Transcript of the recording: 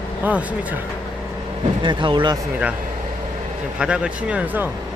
아, 숨이 차. 네, 다 올라왔습니다. 지금 바닥을 치면서.